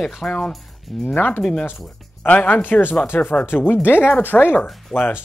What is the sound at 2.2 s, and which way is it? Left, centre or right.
Speech, left.